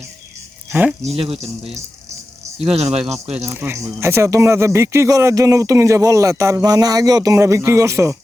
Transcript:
হ্যাঁ, নিলে কইতেন ভাইয়া, কি জন্য ভাই মাফ করে দেন, কোনো সময়। আচ্ছা, তোমরা তো বিক্রি করার জন্য তুমি যে বললা, তার মানে আগেও তোমরা বিক্রি করছো?